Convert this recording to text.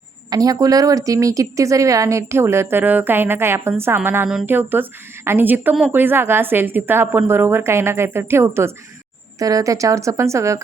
आणि ह्या कूलरवरती मी किती जरी वेळा नीट ठेवलं तर काही ना काही आपण सामान आणून ठेवतोच आणि जिथं मोकळी जागा असेल तिथं आपण बरोबर काही ना काही तर ठेवतोच. तर त्याच्यावरचं पण सगळं.